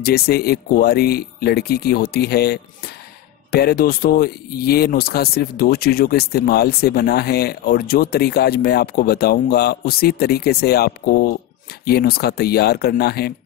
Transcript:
जैसे एक कुंवारी लड़की की होती है। प्यारे दोस्तों, ये नुस्खा सिर्फ दो चीज़ों के इस्तेमाल से बना है और जो तरीका आज मैं आपको बताऊंगा उसी तरीके से आपको ये नुस्खा तैयार करना है।